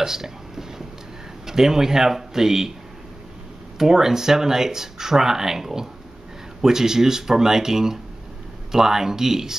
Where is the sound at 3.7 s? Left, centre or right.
Centre.